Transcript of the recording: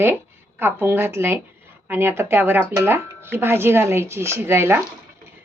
कापून घातलं आहे आणि आता त्यावर आपल्याला ही भाजी घालायची शिजायला.